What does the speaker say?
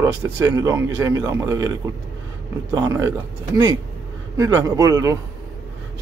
Et see nüüd ongi see, mida ma tegelikult nüüd tahan näidata. Nii, nüüd lähme põldu.